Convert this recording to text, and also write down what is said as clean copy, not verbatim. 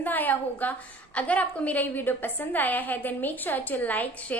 आया होगा। अगर आपको मेरा ये वीडियो पसंद आया है then make sure to like, share।